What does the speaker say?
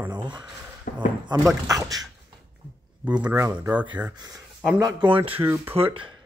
Don't know. I'm like, ouch, moving around in the dark here. I'm not going to put